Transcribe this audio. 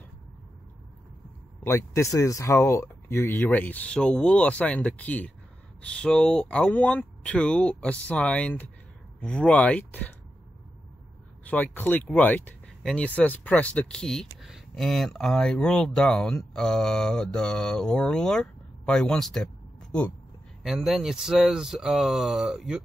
Like this is how you erase. So we'll assign the key. So I want to assign right. So I click right and it says press the key, and I roll down the roller by one step up, and then it says you.